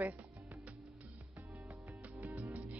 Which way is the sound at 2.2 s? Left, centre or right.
Right.